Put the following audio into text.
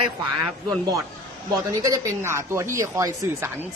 ขวานะครับส่วนบอร์ดตัวนี้ก็จะเป็นตัวที่คอยสื่อสาร